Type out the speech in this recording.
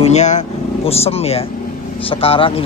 Dulunya kusem ya. Sekarang ini.